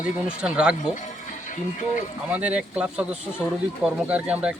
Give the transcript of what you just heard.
সামাজিক অনুষ্ঠান রাখবো, কিন্তু আমাদের এক ক্লাব সদস্য সৌরদীপ কর্মকারকে আমরা এক